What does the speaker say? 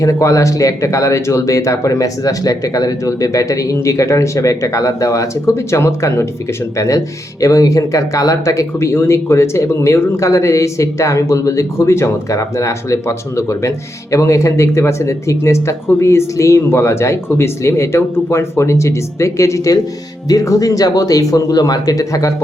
এখানে কল আসলে একটা কালারে জ্বলবে, তারপরে মেসেজ আসলে একটা কালারে জ্বলবে, ব্যাটারি ইন্ডিকেটর হিসেবে একটা কালার দেওয়া আছে। খুবই চমৎকার নোটিফিকেশন প্যানেল এবং এখানকার কালারটাকে খুবই ইউনিক করেছে এবং মেরুন কালারের এই সেটটা আমি বলবো যে খুবই চমৎকার, আপনারা আসলে পছন্দ করবেন। এবং এখানে দেখতে পাচ্ছেন যে থিকনেসটা খুবই স্লিম বলা যায়, খুবই স্লিম। এটাও 2.4 ইঞ্চি ডিসপ্লে। কেজিটেল দীর্ঘদিন যাবৎ এই ফোনগুলো মার্কেটে থাকার।